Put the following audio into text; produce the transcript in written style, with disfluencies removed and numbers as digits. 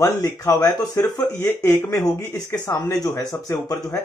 1 लिखा हुआ है, तो सिर्फ ये एक में होगी, इसके सामने जो है सबसे ऊपर जो है।